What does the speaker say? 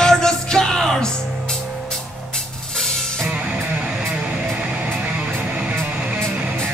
The Scars.